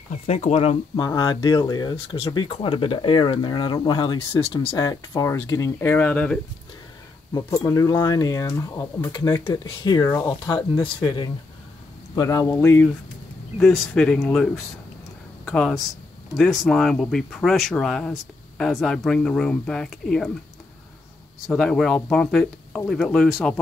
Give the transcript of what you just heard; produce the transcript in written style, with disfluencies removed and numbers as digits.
I think what my ideal is, because there'll be quite a bit of air in there, and I don't know how these systems act as far as getting air out of it. I'm going to put my new line in. I'm going to connect it here. I'll tighten this fitting, but I will leave this fitting loose because this line will be pressurized as I bring the room back in. So that way I'll bump it, I'll leave it loose, I'll